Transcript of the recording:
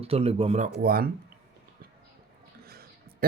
উত্তর লিখবো আমরা 1।